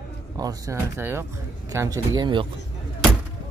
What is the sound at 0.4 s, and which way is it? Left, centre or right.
Speech, centre.